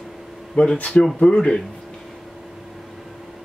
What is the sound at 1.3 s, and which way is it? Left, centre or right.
Speech, centre.